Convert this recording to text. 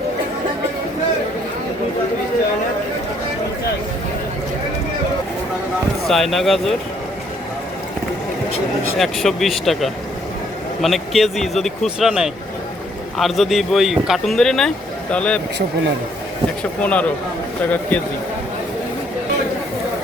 China গাজর 120 টাকা, মানে কেজি যদি খুচরা নেয়। আর যদি ওই কার্টুন ধরে নেয় তাহলে 115। 115 টাকা কেজি।